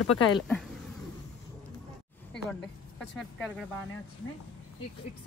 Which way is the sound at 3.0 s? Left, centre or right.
Centre.